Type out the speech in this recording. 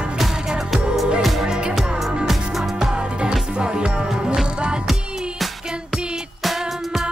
Gotta get a ooh, makes my body dance for you. Nobody can beat the.